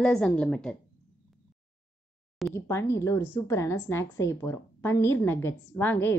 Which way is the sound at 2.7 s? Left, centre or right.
Centre.